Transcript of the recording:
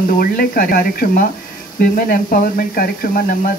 ಒಂದು ಒಳ್ಳೆ ಕಾರ್ಯಕ್ರಮ, ವಿಮೆನ್ ಎಂಪವರ್ಮೆಂಟ್ ಕಾರ್ಯಕ್ರಮ ನಮ್ಮ.